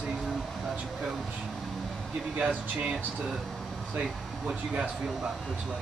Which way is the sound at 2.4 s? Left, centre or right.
Right.